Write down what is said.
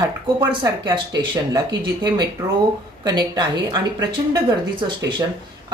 घाटकोपरसारख्या स्टेशनला की जिथे मेट्रो कनेक्ट आहे आणि प्रचंड गर्दीचं स्टेशन.